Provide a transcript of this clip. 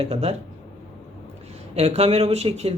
Kadar. Kamera bu şekilde.